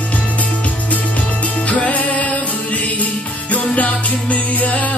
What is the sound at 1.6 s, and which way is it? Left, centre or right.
Music, left.